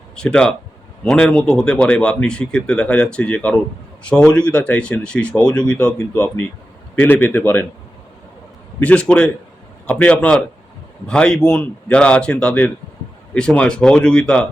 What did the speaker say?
সেটা মনের মতো হতে পারে, বা আপনি সেক্ষেত্রে দেখা যাচ্ছে যে কারোর সহযোগিতা চাইছেন, সেই সহযোগিতাও কিন্তু আপনি পেলে পেতে পারেন। বিশেষ করে আপনি আপনার ভাই বোন যারা আছেন তাদের এ সময় সহযোগিতা।